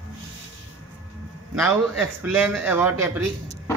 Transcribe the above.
Now explain about